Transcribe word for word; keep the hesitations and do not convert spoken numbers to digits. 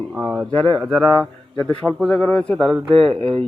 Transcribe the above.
যারা যারা যাদের স্বল্প জায়গা রয়েছে তারা যাতে এই।